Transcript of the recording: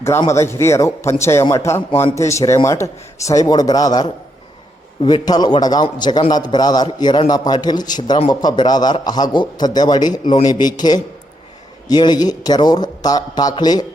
ಗ್ರಾಮದ ಹಿರಿಯರು ಪಂಚಯ್ಯ ಮಠ, ಮಹಾಂತೇಶ್ ಹಿರೇಮಠ, ಸಾಯಿಬೋಡ್ ಬಿರಾದಾರ್, ವಿಠಲ್ ವಡಗಾಂವ್, ಜಗನ್ನಾಥ್ ಬಿರಾದಾರ್, ಈರಣ್ಣ ಪಾಟೀಲ್, ಸಿದ್ದರಾಮಪ್ಪ ಬಿರಾದಾರ್ ಹಾಗೂ ತದ್ದೆವಾಡಿ, ಲೋಣಿ ಬಿಕೆ, ಏಳಿಗಿ, ಕೆರೂರ್, ಟಾಕ್ಳಿ.